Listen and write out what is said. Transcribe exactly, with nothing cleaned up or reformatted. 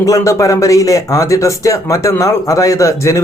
England പരമ്പരയിലെ ആദ്യ test മറ്റന്നാൾ, അതായത് ജനുവരി.